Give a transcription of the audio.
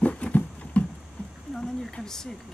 You know, and then you're kind of sick.